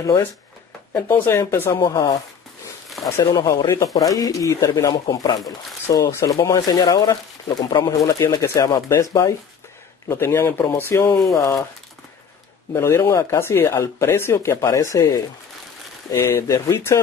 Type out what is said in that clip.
Lo es. Entonces empezamos a hacer unos ahorritos por ahí y terminamos comprándolo. So, se los vamos a enseñar ahora. Lo compramos en una tienda que se llama Best Buy. Lo tenían en promoción. Me lo dieron a casi al precio que aparece de retail.